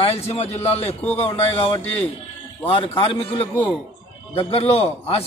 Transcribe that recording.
రాయలసీమ జిల్లాల్లో ఎక్కువగా ఉన్నాయి కాబట్టి వారి కార్మికులకు దగ్గరలో.